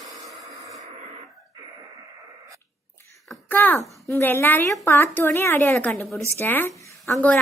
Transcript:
அக்கா, உங்க எல்லாரையும் பார்த்தோன்னே அடையாளம் கண்டுபிடிச்சிட்டேன். அங்க ஒரு